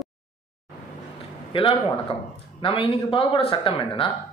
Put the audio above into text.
எல்லாருக்கும் வணக்கம். நம்ம இன்னைக்கு பார்க்க போகிற சட்டம் என்னன்னா,